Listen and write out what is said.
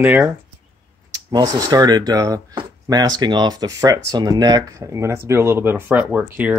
There. I'm also started masking off the frets on the neck. I'm gonna have to do a little bit of fretwork here.